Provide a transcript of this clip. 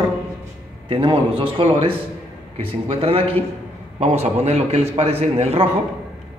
Tenemos los dos colores que se encuentran aquí. Vamos a poner lo que les parece en el rojo.